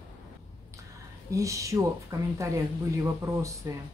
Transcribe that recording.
Еще в комментариях были вопросы.